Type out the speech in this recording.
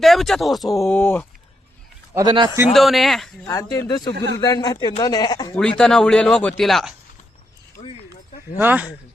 ಬಿಚ್ಚ ತೋರ್ಸು. ಅದನ್ನ ತಿಂದವನೇ. ಅಂತಿಂದು ಸುಬ್ರದಣ್ಣ ತಿಂದೋನೆ. ಉಳಿತಾನ ಉಳಿಯಲ್ವಾ ಗೊತ್ತಿಲ್ಲ. ಹಾ.